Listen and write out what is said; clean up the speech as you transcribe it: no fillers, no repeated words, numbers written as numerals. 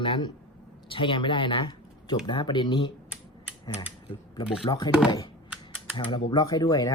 นั้นใช้งานไม่ได้นะ จบนะประเด็นนี้ ระบบล็อกให้ด้วย ระบบล็อกให้ด้วยนะ